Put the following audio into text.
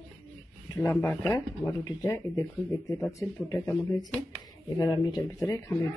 একটু লম্বা আকার আমার রুটিটা। এই দেখুন, দেখতে পাচ্ছেন পুরটা কেমন হয়েছে। এবার আমি এটার ভিতরে খামির।